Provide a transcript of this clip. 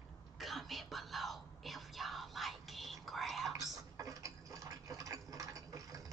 Comment below if y'all like king crabs.